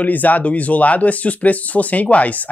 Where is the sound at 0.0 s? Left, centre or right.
Left.